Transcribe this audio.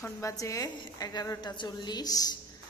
এখন বাজে 11:40।